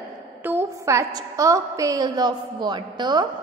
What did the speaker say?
To fetch a pail of water.